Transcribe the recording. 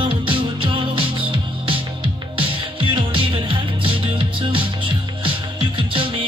Going through a drought. You don't even have to do too much. You can tell me.